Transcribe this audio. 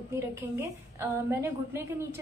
उतनी रखेंगे। मैंने घुटने के नीचे।